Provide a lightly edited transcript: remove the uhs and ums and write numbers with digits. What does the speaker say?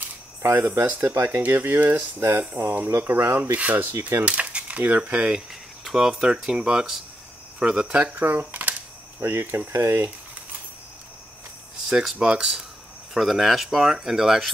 Probably the best tip I can give you is that look around, because you can either pay 12, 13 bucks for the Tektro, or you can pay $6 for the Nashbar, and they'll actually